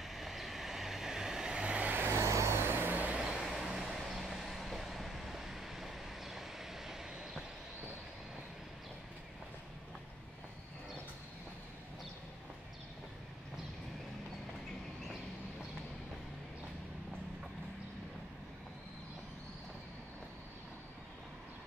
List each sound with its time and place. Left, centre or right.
0.0 s vehicle: centre; by 2.1 s right
2.1 s vehicle: right
3.3 s vehicle: centre